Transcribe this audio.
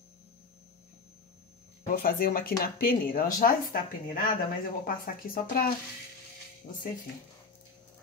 Vou fazer uma aqui na peneira. Ela já está peneirada, mas eu vou passar aqui só pra você ver.